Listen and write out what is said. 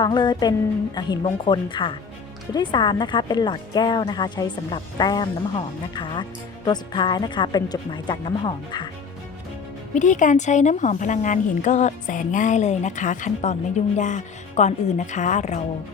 2เลยเป็นหินมงคลค่ะ ตัวที่3นะคะเป็นหลอดแก้วนะคะ ใช้สำหรับแต้มน้ำหอมนะคะ ตัวสุดท้ายนะคะเป็นจดหมายจากน้ำหอมค่ะ วิธีการใช้น้ำหอมพลังงานหินก็แสนง่ายเลยนะคะ ขั้นตอนไม่ยุ่งยากก่อนอื่นนะคะ เรา